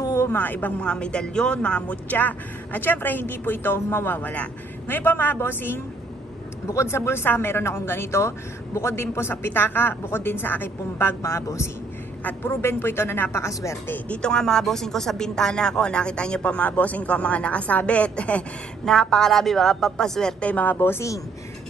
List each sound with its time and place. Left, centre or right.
0.3 s speech: left
0.8 s speech: centre
4.8 s a woman's voice: left
6.7 s a woman's voice: left
7.0 s a woman's voice: left
11.2 s a woman's voice: left
12.4 s a woman's voice: left
13.3 s a woman's voice: left
14.0 s a woman's voice: left
18.9 s a woman's voice: centre
20.3 s speech: left